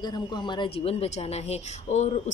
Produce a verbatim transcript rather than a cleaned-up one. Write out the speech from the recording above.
अगर हमको हमारा जीवन बचाना है और।